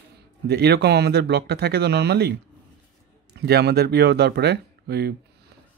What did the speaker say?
যে এরকম আমাদের ব্লকটা থাকে তো নর্মালি, যে আমাদের ইয়ে দেওয়ার পরে ওই।